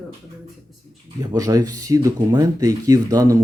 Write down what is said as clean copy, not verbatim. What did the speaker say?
Подивитися посвідчення. Я бажаю всі документи, які в даному.